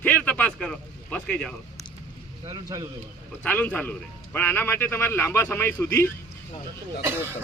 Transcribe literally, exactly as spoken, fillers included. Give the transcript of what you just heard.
ફેર તપાસ કરો, બસ કઈ જાઓ, ચાલુ ચાલુ ચાલુ ને ચાલુ રહે. પણ આના માટે તમારે લાંબા સમય સુધી.